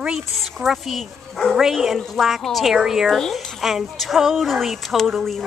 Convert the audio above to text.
Great scruffy gray and black terrier, and totally, totally